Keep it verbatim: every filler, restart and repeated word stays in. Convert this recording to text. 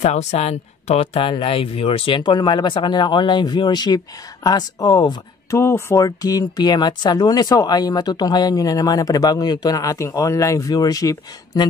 thousand total live viewers. Yan po lumalabas sa kanilang online viewership as of two fourteen p m. At sa Lunes ho ay matutunghayan nyo na naman ang panibagong yugto ng ating online viewership.